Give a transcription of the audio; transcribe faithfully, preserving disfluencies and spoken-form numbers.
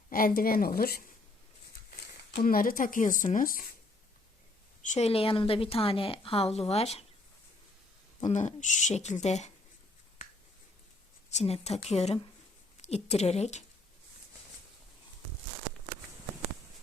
Eldiven olur. Bunları takıyorsunuz. Şöyle yanımda bir tane havlu var. Bunu şu şekilde içine takıyorum, ittirerek.